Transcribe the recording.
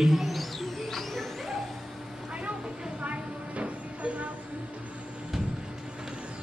I know because.